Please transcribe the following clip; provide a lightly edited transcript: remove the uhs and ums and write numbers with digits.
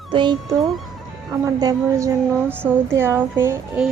তো এই তো আমার দেবরের জন্য সৌদি আরবে এই।